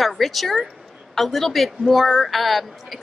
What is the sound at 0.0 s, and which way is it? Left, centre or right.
A woman's voice, centre.